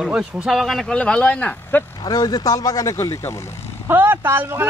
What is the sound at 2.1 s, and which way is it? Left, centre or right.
Speech, left.